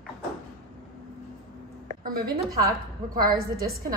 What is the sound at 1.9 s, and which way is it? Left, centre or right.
Speech, right.